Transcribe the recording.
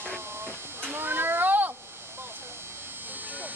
Come on, Earl.